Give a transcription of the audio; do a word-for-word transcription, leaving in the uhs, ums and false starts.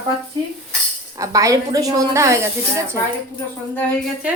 পাচ্ছি। আর বাইরে পুরো সন্ধ্যা হয়ে গেছে, ঠিক আছে? বাইরে পুরো সন্ধ্যা হয়ে গেছে।